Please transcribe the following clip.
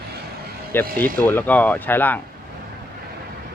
เก็บสีตูดแล้วก็ชายล่าง